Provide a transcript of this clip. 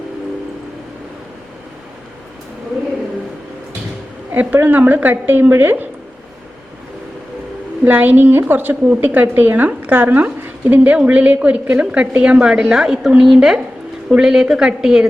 എപ്പോഴും നമ്മൾ കട്ട് ചെയ്യുമ്പോൾ ലൈനിങ് കുറച്ച് കൂട്ടി കട്ട് ചെയ്യണം. കാരണം ഇതിന്റെ ഉള്ളിലേക്ക് ഒരിക്കലും കട്ട് ചെയ്യാൻ പാടില്ല. ഈ തുണീന്റെ ഉള്ളിലേക്ക് കട്ട് ചെയ്യരുത്.